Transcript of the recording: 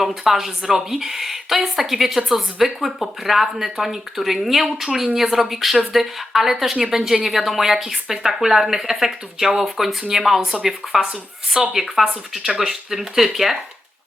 Twarzy zrobi. To jest taki, wiecie co, zwykły, poprawny tonik, który nie uczuli, nie zrobi krzywdy, ale też nie będzie nie wiadomo jakich spektakularnych efektów działał. W końcu nie ma on w sobie kwasów czy czegoś w tym typie.